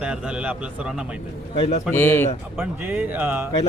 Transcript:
तयार झालेला आहे, आपल्या सर्वांना माहित आहे. पण आपण जे